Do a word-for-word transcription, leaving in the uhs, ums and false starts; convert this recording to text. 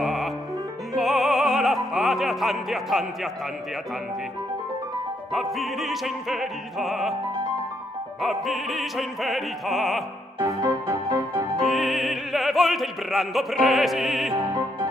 Ma la fate a tanti, a tanti, a tanti, a tanti, ma vi dice in verità, ma vi dice in verità, mille volte il brando presi.